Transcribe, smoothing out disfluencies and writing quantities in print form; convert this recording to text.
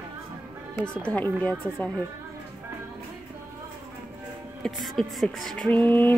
हे सुद्धा इंडियाचंच आहे. It's extreme.